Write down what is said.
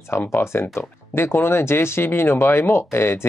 3%。で、このね、JCB の場合も、